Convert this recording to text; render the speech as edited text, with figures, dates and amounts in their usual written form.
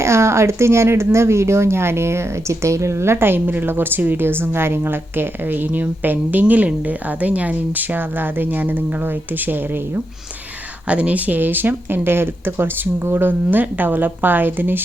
അടുത്ത് ഞാൻ ഇടുന്ന വീഡിയോ, ഞാൻ ജിദ്ദയിലുള്ള ടൈമിലുള്ള കുറച്ച് വീഡിയോസും കാര്യങ്ങളൊക്കെ ഇനിയും പെൻഡിങ്ങിലുണ്ട്. അത് ഞാൻ ഇൻഷാ അല്ലാ അത് ഞാൻ നിങ്ങളുമായിട്ട് ഷെയർ ചെയ്യും. അതിന് ശേഷം എന്റെ ഹെൽത്ത് കുറച്ചും കൂടെ ഒന്ന് ഡെവലപ്പായതിന്.